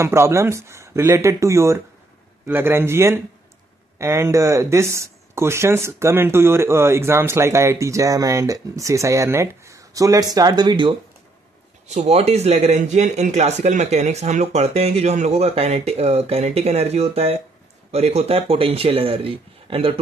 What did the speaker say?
Problems related to your Lagrangian, and this questions come into your exams like IIT JAM and CSIR NET. So let's start the video. So what is Lagrangian in classical mechanics? हम लोग पढ़ते हैं कि जो हम लोगों का kinetic energy होता है और एक होता है potential energy, and the